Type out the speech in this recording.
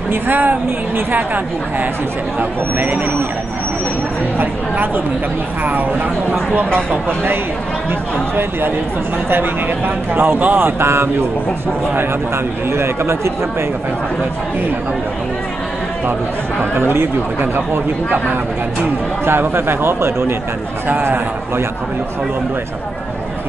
มีแค่อาการภูมิแพ้เฉยๆครับผมไม่ได้มีอะไรมาก ล่าสุดเหมือนกับมีข่าวน้ำท่วมเราสองคนได้มีส่วนช่วยเหลือหรือส่งกำลังใจไปยังไงกันบ้างครับ เราก็ ติดตามอยู่ใช่ครับติดตามอยู่เรื่อยๆกำลังคิดแคมเปญกับแฟนคลับด้วยครับก็ต้องเดี๋ยวต้อง รอดูก่อนกำลังรีบอยู่เหมือนกันครับเพราะว่าที่เพิ่งกลับมาเหมือนกันใช่เพราะแฟนๆเขาก็เปิด donate กันครับ ใช่ ครับเราอยากเข้าไปเข้าร่วมด้วยครับ